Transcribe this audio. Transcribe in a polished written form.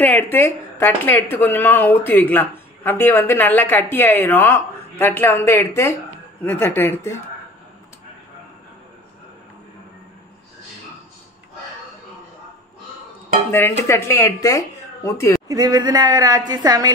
எடுத்து தட்டில் எடுத்து கொஞ்சமாக ஊற்றி வைக்கலாம். அப்படியே வந்து நல்லா கட்டி ஆயிரும். தட்டில் வந்து எடுத்து இந்த தட்டை எடுத்து இந்த ரெண்டு தட்டிலையும் எடுத்து ஊற்றி. இது விருதுநகர் ஆச்சி சமையல்.